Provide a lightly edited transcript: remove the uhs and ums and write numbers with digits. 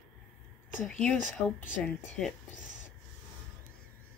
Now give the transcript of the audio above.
So here's helps and tips.